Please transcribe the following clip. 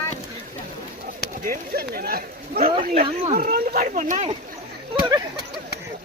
అమ్మ.